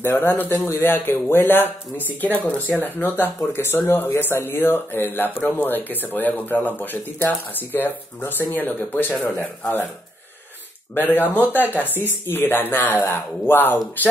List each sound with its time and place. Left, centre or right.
0.0 s speech: left
11.0 s speech: left